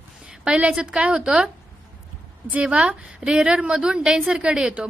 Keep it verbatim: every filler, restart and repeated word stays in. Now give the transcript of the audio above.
पहिल्या याच्यात काय होतं, जेव्हा रेरर मधून डेन्सरकडे येतो.